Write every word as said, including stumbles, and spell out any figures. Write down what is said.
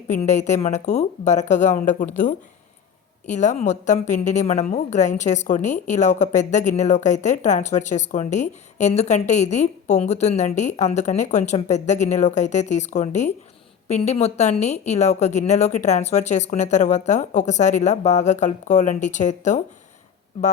పిండి అయితే మనకు బరకగా ఉండకూడదు. ఇలా మొత్తం పిండిని మనము గ్రైండ్ చేసుకొని ఇలా ఒక పెద్ద గిన్నెలోకి అయితే ట్రాన్స్ఫర్ చేసుకోండి. ఎందుకంటే ఇది పొంగుతుందండి, అందుకనే కొంచెం పెద్ద గిన్నెలోకి అయితే తీసుకోండి. పిండి మొత్తాన్ని ఇలా ఒక గిన్నెలోకి ట్రాన్స్ఫర్ చేసుకున్న తర్వాత ఒకసారి ఇలా బాగా కలుపుకోవాలండి చేత్తో.